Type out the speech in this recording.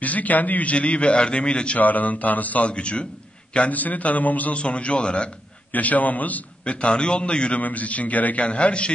Bizi kendi yüceliği ve erdemiyle çağıranın tanrısal gücü, kendisini tanımamızın sonucu olarak yaşamamız ve Tanrı yolunda yürümemiz için gereken her şeyi